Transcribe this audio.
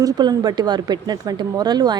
నిరూపలను బట్టి వారు పెట్టినటువంటి మొరలు.